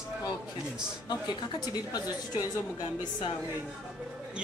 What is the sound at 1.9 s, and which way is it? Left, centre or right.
Speech, left.